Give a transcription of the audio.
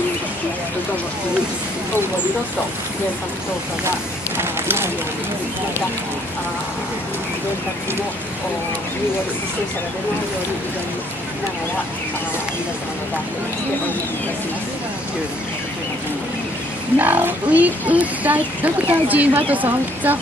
いたしますとともに、今後二度と原発投下がないように、また原発による犠牲者が出ないように祈りながら、皆様の代表としてお祈りいたします。 Now we would like Dr. Jean Watson, the